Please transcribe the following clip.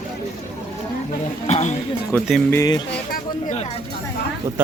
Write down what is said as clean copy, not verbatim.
कोथिंबीर.